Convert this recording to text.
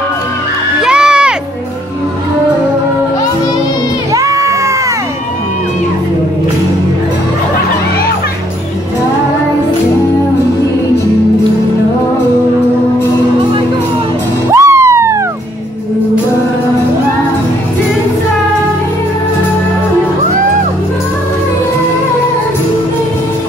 Yes! Yes!